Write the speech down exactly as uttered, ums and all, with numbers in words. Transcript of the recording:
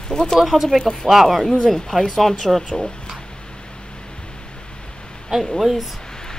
So let's learn how to make a flower using Python Turtle. Anyways.